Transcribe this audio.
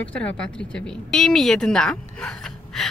Do ktorého patríte vy? Tým 1.